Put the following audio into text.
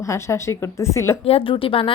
হাসাহাসি করতেছিল। ইয়াদ রুটি বানায়।